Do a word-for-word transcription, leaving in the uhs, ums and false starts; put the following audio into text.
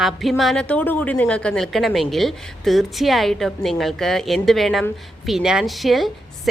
അഭിമാനത്തോടു കൂടി നിങ്ങൾക്ക് നിൽക്കണമെങ്കിൽ തീർച്ചയായിട്ടും നിങ്ങൾക്ക് എന്ത് വേണം? ഫിനാൻഷ്യൽ.